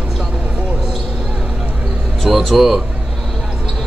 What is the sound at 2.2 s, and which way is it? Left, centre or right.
Speech, centre.